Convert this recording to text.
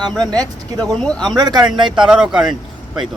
আমরা নেক্সট কিতা করবো, আমরা কারেন্ট নাই, তারারও কারেন্ট পাইতো।